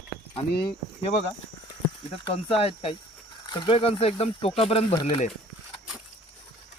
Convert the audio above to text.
आणि हे बघा, इथं कंच आहेत काही, सगळे कंच एकदम टोकापर्यंत भरलेले आहेत.